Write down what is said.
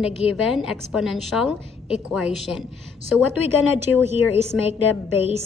The given exponential equation. So what we're gonna do here is make the base.